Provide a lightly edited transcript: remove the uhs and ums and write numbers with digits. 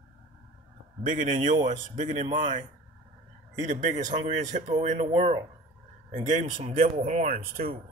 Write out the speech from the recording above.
Bigger than yours, bigger than mine. He the biggest, hungriest hippo in the world. And gave him some devil horns, too.